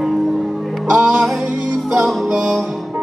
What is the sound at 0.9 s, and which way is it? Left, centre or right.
Music, centre.